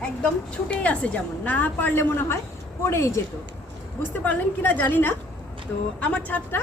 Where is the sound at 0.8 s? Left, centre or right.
Centre; by 3.2 s left.